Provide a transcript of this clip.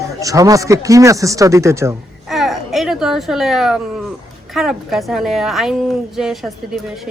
সমাজকে কি মেসেজটা দিতে চাও? এটা তো আসলে খারাপ কাজ, মানে আইন যে শাস্তি দিবে।